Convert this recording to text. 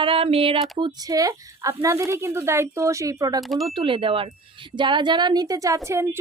মেয়েরা খুঁজছে, আপনাদেরই কিন্তু দায়িত্ব সেই প্রোডাক্টগুলো তুলে দেওয়ার। যারা যারা নিতে চাচ্ছেন।